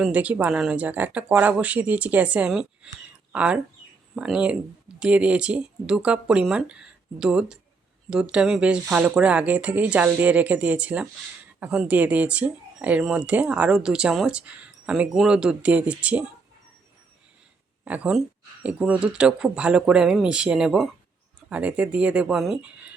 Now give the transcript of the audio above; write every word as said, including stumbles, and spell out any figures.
দেখি বানানো যাক। একটা কড়া বসিয়ে দিয়েছি গ্যাসে আমি, আর মানে দিয়ে দিয়েছি দু কাপ পরিমাণ দুধ। দুধটা আমি বেশ ভালো করে আগে থেকেই জাল দিয়ে রেখে দিয়েছিলাম, এখন দিয়ে দিয়েছি। এর মধ্যে আরও দু চামচ আমি গুঁড়ো দুধ দিয়ে দিচ্ছি। এখন এই গুঁড়ো দুধটাও খুব ভালো করে আমি মিশিয়ে নেব। আর এতে দিয়ে দেবো আমি।